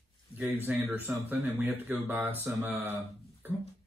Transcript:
Gave Xander something, and we have to go buy some, come on.